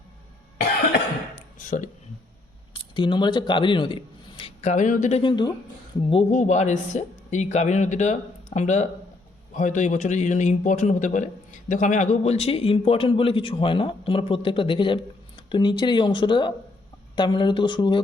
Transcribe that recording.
Sorry, 3 নম্বর হচ্ছে কাবেরী নদী। কাবেরী নদীটা কিন্তু বহুবার এসছে। এই কাবেরী নদীটা আমরা হয়তো এবছরে এই জন্য ইম্পর্টেন্ট হতে পারে। দেখো, আমি আগেও বলছি, ইম্পর্টেন্ট বলে কিছু হয় না, তোমরা প্রত্যেকটা দেখে যাবে। তো নিচের এই অংশটা তামিলনাড়ু থেকে শুরু হয়ে।